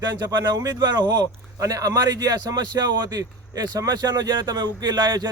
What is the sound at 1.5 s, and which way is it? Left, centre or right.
A man's voice, right.